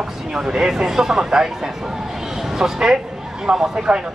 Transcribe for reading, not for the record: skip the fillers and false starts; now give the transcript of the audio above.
史による冷戦とその代理戦争、そして今も世界の。